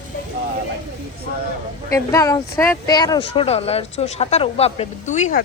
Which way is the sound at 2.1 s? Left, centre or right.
Centre.